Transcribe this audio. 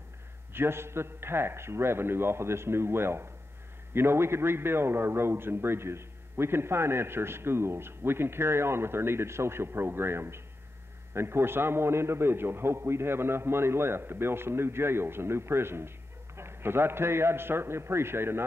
Just the tax revenue off of this new wealth. You know, we could rebuild our roads and bridges. We can finance our schools. We can carry on with our needed social programs. And of course, I'm one individual to hope we'd have enough money left to build some new jails and new prisons. Because I tell you, I'd certainly appreciate a nice